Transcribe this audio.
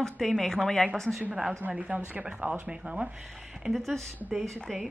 Nog thee meegenomen. Ja, ik was natuurlijk met de auto naar Litouwen, dus ik heb echt alles meegenomen. En dit is deze thee.